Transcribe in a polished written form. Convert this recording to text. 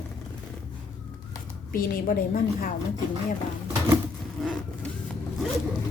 ปีนี้บ่ได้มันพร้าวมากินเมียบ้าน